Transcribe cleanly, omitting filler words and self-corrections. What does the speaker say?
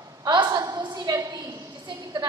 असंतोषी व्यक्ति जिसे कितना